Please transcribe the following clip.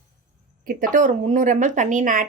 கிட்டத்தட்ட ஒரு 300 ml தண்ணி நான் ஆட்.